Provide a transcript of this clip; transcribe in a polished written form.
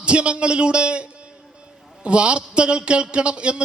മാധ്യമങ്ങളിലൂടെ വാർത്തകൾ കേൾക്കണം എന്ന്.